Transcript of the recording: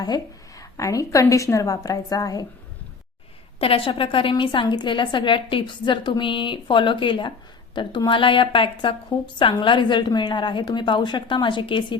आहे आणि कंडिशनर वापरायचा आहे. तर अशा प्रकारे मी सांगितलेल्या सगळ्या टिप्स जर तुम्ही फॉलो केल्या तर तुम्हाला या पॅकचा खूप चांगला रिझल्ट मिळणार आहे. तुम्ही पाहू शकता माझे केस.